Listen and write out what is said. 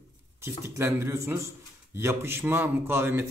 Tiftiklendiriyorsunuz. Yapışma mukavemeti.